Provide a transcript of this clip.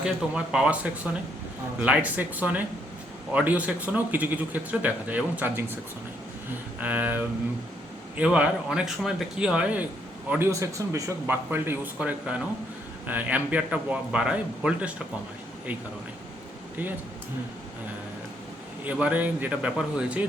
তোমার পাওয়ার সেকশনে, লাইট সেকশনে, অডিও সেকশনেও কিছু কিছু ক্ষেত্রে দেখা যায় এবং চার্জিং সেকশনে। এবার অনেক সময় কী হয়, অডিও সেকশন বেশিরভাগ বাক কয়েলটা ইউজ করে কেন, অ্যাম্পিয়ারটা বাড়ায়, ভোল্টেজটা কমায়, এই কারণে, ঠিক আছে। এবারে যেটা ব্যাপার হয়েছে।